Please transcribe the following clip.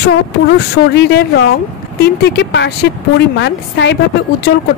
সহ পুরো শরীরের রং 3 থেকে 5 শেড পরিমাণ স্থায়ীভাবে উজ্জ্বল করতে।